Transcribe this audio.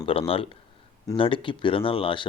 പിറന്നാൾ. നടിക്ക് പിറന്നാൾ.